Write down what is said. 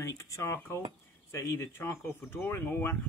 Make charcoal, so either charcoal for drawing or